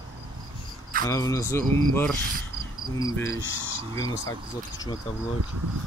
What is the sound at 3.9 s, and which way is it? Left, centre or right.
Speech, centre.